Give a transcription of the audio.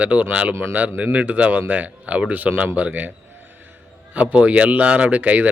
ஒரு 4 மணி நேரம் நின்றுட்டு தான் வந்தேன் அப்படின்னு சொன்னான் பாருங்க. அப்போது எல்லாரும் அப்படியே கை.